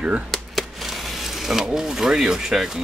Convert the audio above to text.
An old Radio Shack.